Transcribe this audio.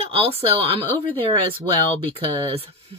Also, I'm over there as well because